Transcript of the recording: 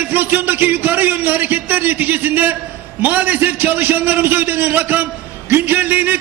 Enflasyondaki yukarı yönlü hareketler neticesinde maalesef çalışanlarımıza ödenen rakam güncelliğini